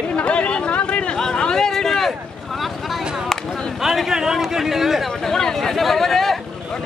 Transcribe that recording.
நான் நிக்கிறேன்.